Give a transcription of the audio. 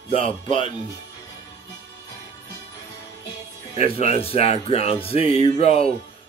The button. It's my at ground zero.